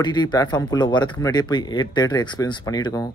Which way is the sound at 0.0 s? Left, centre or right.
Centre.